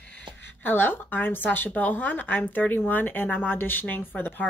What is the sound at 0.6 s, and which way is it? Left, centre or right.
Speech, left.